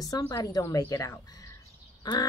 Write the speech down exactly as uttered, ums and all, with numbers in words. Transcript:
Somebody don't make it out.